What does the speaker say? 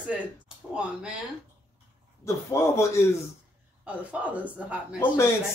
Said, come on, man. The father is. Oh, the father's the hot mess. My man.